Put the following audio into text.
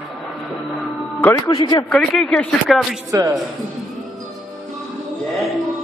Kolik jich je ještě v krabičce? Je.